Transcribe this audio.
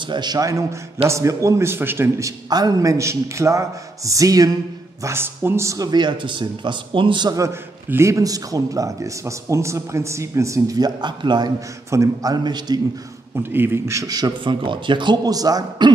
Erscheinung lassen wir unmissverständlich allen Menschen klar sehen, was unsere Werte sind, was unsere Lebensgrundlage ist, was unsere Prinzipien sind. Wir ableiten von dem allmächtigen und ewigen Schöpfer Gott. Jakobus sagt,